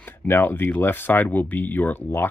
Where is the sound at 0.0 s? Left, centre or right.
Left.